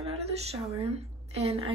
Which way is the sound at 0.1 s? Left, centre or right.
Right.